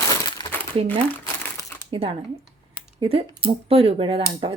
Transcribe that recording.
പിന്നെ ഇതാണ്, ഇത് 30 രൂപയുടേതാണ് കേട്ടോ.